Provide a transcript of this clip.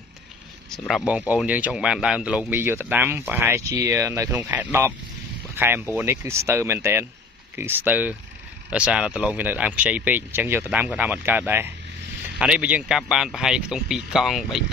សម្រាប់បងប្អូនយើងចង់បានដើមដំឡូងមីយកទៅដាំប្រហែលជានៅក្នុងខែ10ខែ9នេះគឺស្ទើរមែនតើគឺស្ទើរដោយសារតែដំឡូងវានៅដើមខ្ចីពេកអញ្ចឹងយកទៅដាំក៏ដាំអត់កើតដែរអានេះបើយើងកាប់បានប្រហែលខ្ទង់2កង់3។